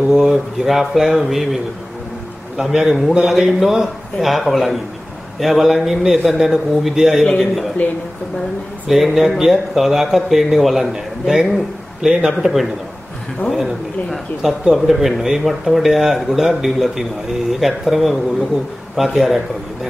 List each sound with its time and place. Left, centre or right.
0.1 s speech: centre
8.8 s speech: centre
14.7 s speech: centre